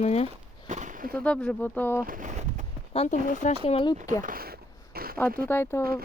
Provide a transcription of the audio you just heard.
No nie? No to dobrze, bo to tam to było strasznie malutkie. A tutaj to.